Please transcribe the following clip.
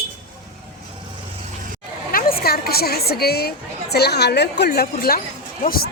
नमस्कार, कसे आहात सगळे? चला, आलोय कोल्हापूरला. मस्त.